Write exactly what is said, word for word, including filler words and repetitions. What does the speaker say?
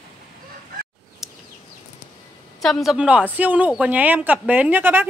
Trầm rồng đỏ siêu nụ của nhà em cập bến nhá các bác.